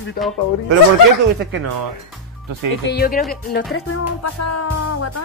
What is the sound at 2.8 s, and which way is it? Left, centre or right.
Speech, centre.